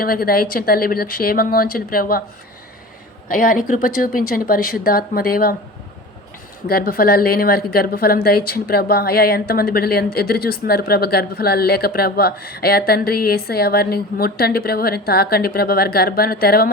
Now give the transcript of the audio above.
వారికి దయచండి తల్లి. బిడ్డలు క్షేమంగా ఉంచండి ప్రభా. అయ్యా, నీ కృప చూపించండి పరిశుద్ధాత్మదేవ. గర్భఫలాలు లేని వారికి గర్భఫలం దయచండి ప్రభా. అయ్యా, ఎంతమంది బిడ్డలు ఎదురు చూస్తున్నారు ప్రభా గర్భఫలాలు లేక ప్రభా. అయ్యా తండ్రి ఏసయ్య, వారిని ముట్టండి ప్రభా, వారిని తాకండి ప్రభా, వారి గర్భాన్ని తెరవ.